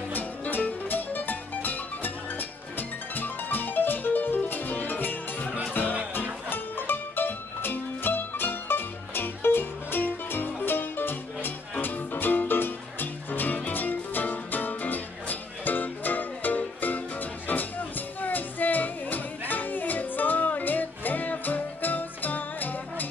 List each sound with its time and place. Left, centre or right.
0.1 s music: left
6.5 s music: left